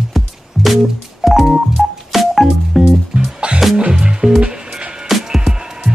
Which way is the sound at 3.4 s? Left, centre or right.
Right.